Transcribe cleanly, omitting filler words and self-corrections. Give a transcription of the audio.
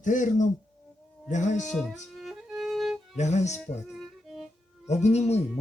Терном лягає сонце, лягає спати. Обніми.